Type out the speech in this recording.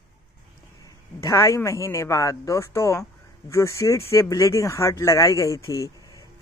2.5 महीने बाद दोस्तों, जो सीड से ब्लीडिंग हार्ट लगाई गई थी।